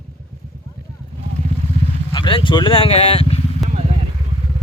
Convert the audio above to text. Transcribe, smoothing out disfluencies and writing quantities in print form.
அப்படிதான் சொல்லுதாங்க.